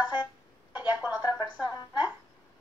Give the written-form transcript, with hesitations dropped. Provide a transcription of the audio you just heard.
allá con otra persona.